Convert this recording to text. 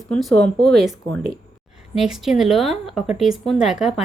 Spoon సోంపు వేసుకోండి. Next ఇందులో 1 టీ స్పూన్ దాకా.